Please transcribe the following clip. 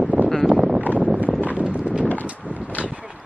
嗯。